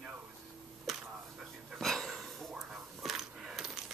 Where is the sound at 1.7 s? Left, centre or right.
Centre.